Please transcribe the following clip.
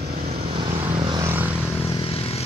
(no speech)